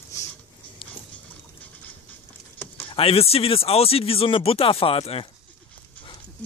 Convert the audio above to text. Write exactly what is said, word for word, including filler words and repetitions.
Ey, wisst ihr, wie das aussieht? Wie so eine Butterfahrt, ey.